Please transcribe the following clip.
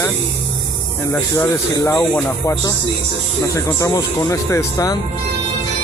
En la ciudad de Silao, Guanajuato. Nos encontramos con este stand.